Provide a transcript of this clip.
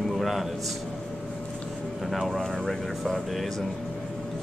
Moving on. Now we're on our regular 5 days, and.